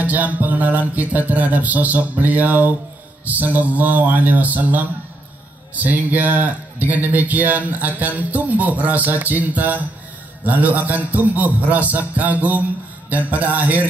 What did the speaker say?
Tajam pengenalan kita terhadap sosok beliau sallallahu alaihi wasallam, sehingga dengan demikian akan tumbuh rasa cinta, lalu akan tumbuh rasa kagum, dan pada akhir.